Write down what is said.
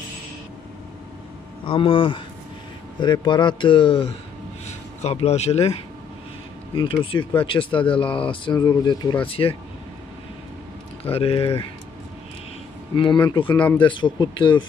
Am reparat cablajele, inclusiv pe acesta de la senzorul de turație, care în momentul când am desfăcut